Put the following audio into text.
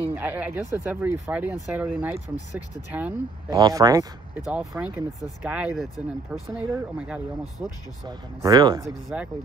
I guess it's every Friday and Saturday night from 6 to 10. All Frank? It's all Frank, and it's this guy that's an impersonator. Oh my God, he almost looks just like him. Really? Sounds exactly.